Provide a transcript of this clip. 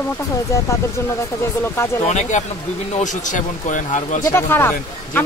মোটা হয়ে যায়, তাদের জন্য দেখা যায় এগুলো কাজে লাগে। অনেকে আপনার বিভিন্ন ওষুধ সেবন করেন, হার্বাল সেবন করেন।